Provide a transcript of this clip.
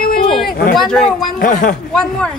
Wait, wait, wait, wait. One more, one more, one more.